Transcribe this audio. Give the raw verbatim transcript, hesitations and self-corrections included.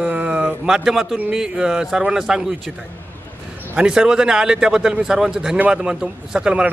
माध्यमातून मी सर्वांना सांगू इच्छित आहे आणि सर्वजण आले त्याबद्दल मी सर्वांचे धन्यवाद मानतो. सकल मराठा.